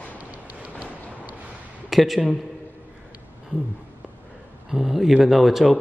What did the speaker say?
Kitchen, even though it's open.